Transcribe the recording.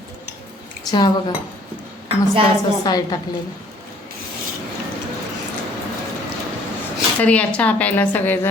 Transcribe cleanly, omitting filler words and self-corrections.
चहा बघा, मस्त असं साय टाकलेलं. तर या चहा प्यायला सगळेजण.